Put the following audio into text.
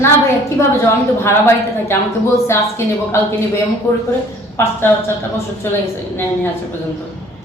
না ভাইয়া, কিভাবে যাবো? আমি তো ভাড়া বাড়িতে থাকি। আমাকে বলছে আজকে নেবো কালকে নেবো, এমন করে করে 5টা 4টা বছর চলে গেছে, নেয় নিয়ে আছে পর্যন্ত।